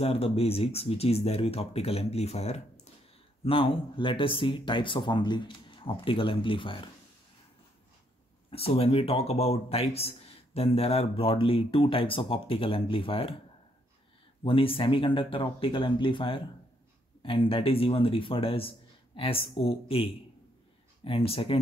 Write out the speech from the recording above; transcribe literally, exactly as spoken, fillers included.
Are the basics which is there with optical amplifier. Now let us see types of ampli- optical amplifier. So when we talk about types, then there are broadly two types of optical amplifier. One is semiconductor optical amplifier, and that is even referred as S O A, and second